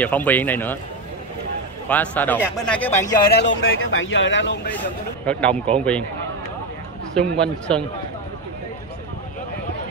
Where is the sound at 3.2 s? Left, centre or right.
Left.